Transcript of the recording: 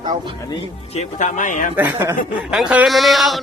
อันนี้เชฟกระทะไหมครับ ทั้งคืนวันนี้ครับ